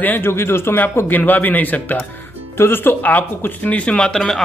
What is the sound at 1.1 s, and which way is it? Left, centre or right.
Speech, left.